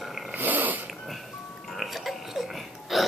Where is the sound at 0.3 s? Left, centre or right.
Right.